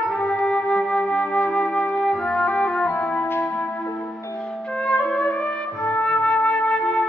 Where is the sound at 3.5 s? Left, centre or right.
Centre.